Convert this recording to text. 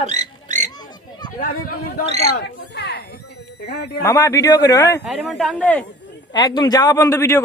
Traffic police দরকার এখানে। মামা ভিডিও করো, হ্যাঁ, একদম যাওয়া পর্যন্ত ভিডিও।